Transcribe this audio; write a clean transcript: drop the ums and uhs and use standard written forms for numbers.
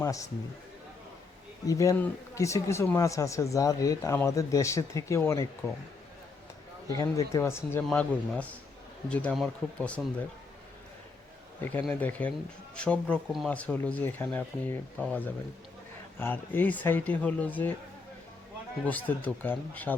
মাছ নেই। ইভেন কিছু কিছু মাছ আছে যার রেট আমাদের দেশে থেকে অনেক কম। এখানে দেখতে পাচ্ছেন যে মাগুর মাছ, যদি আমার খুব পছন্দের। এখানে দেখেন সব রকম মাছ হলো যে এখানে আপনি পাওয়া যাবেন। আর এই সাইডে হলো যে গোস্তের দোকান।